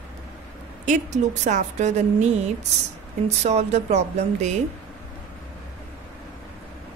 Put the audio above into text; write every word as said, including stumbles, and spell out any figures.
It looks after the needs and solve the problem they.